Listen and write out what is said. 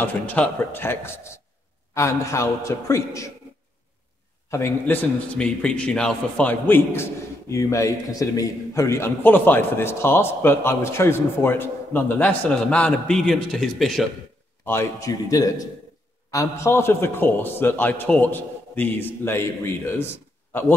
How to interpret texts and how to preach. Having listened to me preach you now for 5 weeks, you may consider me wholly unqualified for this task, but I was chosen for it nonetheless, and as a man obedient to his bishop, I duly did it. And part of the course that I taught these lay readers was